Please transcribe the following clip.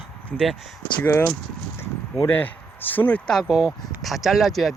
근데 지금 올해 순을 따고 다 잘라줘야.